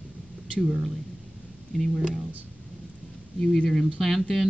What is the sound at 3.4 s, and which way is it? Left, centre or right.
Speech, centre.